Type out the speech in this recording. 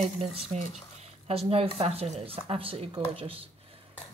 Mincemeat. Has no fat in it. It's absolutely gorgeous.